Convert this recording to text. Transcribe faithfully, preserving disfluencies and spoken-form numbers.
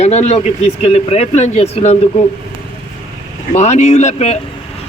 జనంలోకి తీసుకెళ్లే ప్రయత్నం చేస్తున్నందుకు మహనీయుల పే.